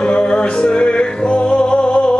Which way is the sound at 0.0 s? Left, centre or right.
Left.